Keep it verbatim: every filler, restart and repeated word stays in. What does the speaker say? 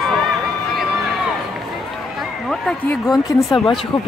Вот такие гонки на собачьих.